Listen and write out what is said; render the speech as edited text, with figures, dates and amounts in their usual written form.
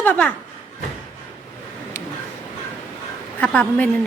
പാപ്പാ. ആ പാപ്പൻ വരുന്നുണ്ട്.